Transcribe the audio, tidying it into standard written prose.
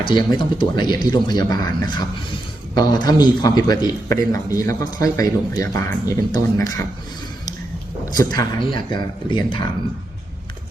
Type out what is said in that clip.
จะยังไม่ต้องไปตรวจละเอียดที่โรงพยาบาลนะครับ ก็ถ้ามีความผิดปกติประเด็นเหล่านี้แล้วก็ค่อยไปโรงพยาบาลอย่างนี้เป็นต้นนะครับ สุดท้ายอยากจะเรียนถาม